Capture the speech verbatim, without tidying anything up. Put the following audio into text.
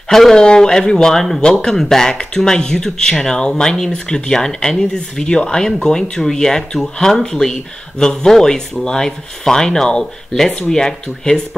Hello everyone, welcome back to my YouTube channel. My name is Klodian and in this video I am going to react to Huntley, The Voice Live Final. Let's react to his